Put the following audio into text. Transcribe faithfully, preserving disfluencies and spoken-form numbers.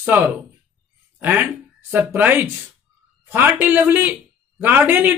Sorrow and surprise. What a lovely garden.